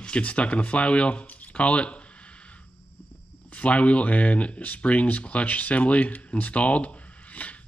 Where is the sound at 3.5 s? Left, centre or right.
Left.